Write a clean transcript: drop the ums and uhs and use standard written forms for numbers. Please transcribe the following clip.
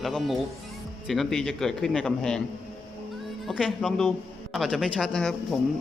แล้วก็ move เสียงดนตรีจะเกิดขึ้นในกำแพง โอเค ลองดูอาจจะไม่ชัดนะครับ ผม